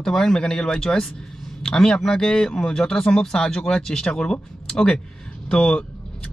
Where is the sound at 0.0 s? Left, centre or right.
Centre.